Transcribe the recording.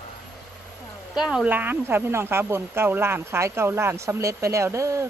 9 ล้านค่ะพี่น้องคะบน9 ล้านขาย9 ล้านสำเร็จไปแล้วเด้อ